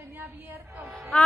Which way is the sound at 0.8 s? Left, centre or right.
Centre.